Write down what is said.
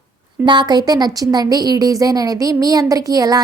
నాకైతే నచ్చిందండి ఈ డిజైన్ అనేది. మీ అందరికీ ఎలా